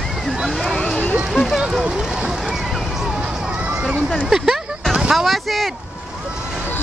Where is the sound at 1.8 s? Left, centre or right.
Centre.